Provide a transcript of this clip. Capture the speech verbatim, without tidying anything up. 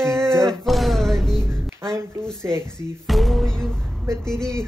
Jawani, I am too sexy for you, मैं तेरी।